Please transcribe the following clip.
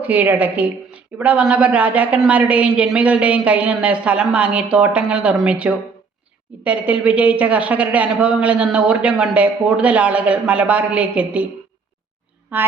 കീഴടക്കി. ഇവിടെ വന്നവർ രാജാക്കന്മാരുടെയും ജന്മികളുടെയും കയ്യിൽ നിന്ന് സ്ഥലം വാങ്ങി തോട്ടങ്ങൾ നിർമ്മിച്ചു. ഇത്തരത്തിൽ വിജയിച്ച കർഷകരുടെ അനുഭവങ്ങളിൽ നിന്ന് ഊർജം കൊണ്ട് കൂടുതൽ ആളുകൾ മലബാറിലേക്കെത്തി.